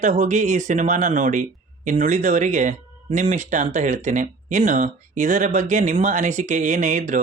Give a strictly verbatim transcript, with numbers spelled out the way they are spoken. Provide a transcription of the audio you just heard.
ಹೋಗಿ ಈ ಸಿನಿಮಾನ ನೋಡಿ. ಇನ್ನುಳಿದವರಿಗೆ ನಿಮ್ಮಿಷ್ಟ ಅಂತ ಹೇಳ್ತೀನಿ. ಇನ್ನು ಇದರ ಬಗ್ಗೆ ನಿಮ್ಮ ಅನಿಸಿಕೆ ಏನೇ ಇದ್ದರೂ.